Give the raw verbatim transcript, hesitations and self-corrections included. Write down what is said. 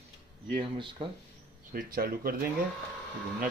ये हम इसका स्विच चालू कर देंगे तो घूमना।